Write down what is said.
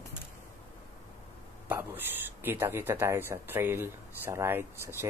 Babush, kita-kita tayo sa trail, sa ride, sa